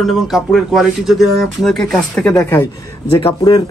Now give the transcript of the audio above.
এবং কাপড়ের কোয়ালিটি যদি আমি আপনাদেরকে কাছ থেকে দেখাই, যে কাপড়ের